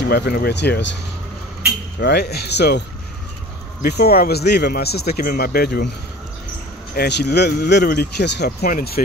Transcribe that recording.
Wiping away tears, right? So before I was leaving, my sister came in my bedroom and she literally kissed her pointing finger.